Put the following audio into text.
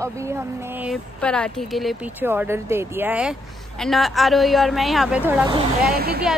अभी हमने पराठे के लिए पीछे ऑर्डर दे दिया है एंड आरोही और मैं यहाँ पे थोड़ा घूम रहे हैं क्योंकि।